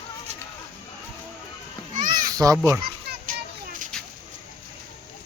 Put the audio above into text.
સાબર.